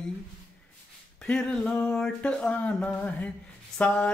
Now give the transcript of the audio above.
फिर लौट आना है।